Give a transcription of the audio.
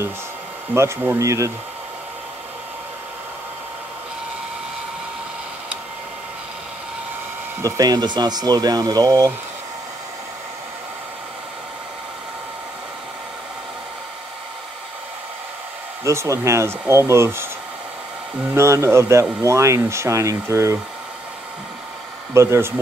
Is much more muted. The fan does not slow down at all. This one has almost none of that whine shining through, but there's more.